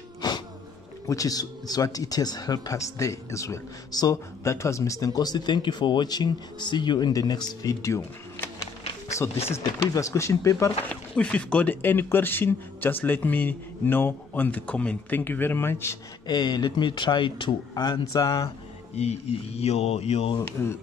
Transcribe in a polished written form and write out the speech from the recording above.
Which is what it has helped us there as well. So that was Mr. Nkosi. Thank you for watching. See you in the next video. So this is the previous question paper. If you've got any question, just let me know on the comment. Thank you very much. Let me try to answer your.